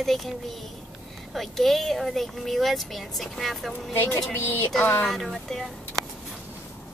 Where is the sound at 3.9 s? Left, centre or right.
Left.